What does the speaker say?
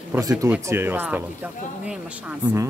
Prostitucija i ostalo. Tako, nema šanse.